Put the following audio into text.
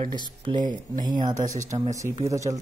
Display नहीं आता है सिस्टम में, CPU तो चलता।